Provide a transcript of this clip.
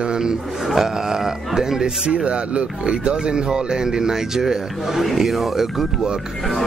Then they see that, look, it doesn't all end in Nigeria. You know, a good work.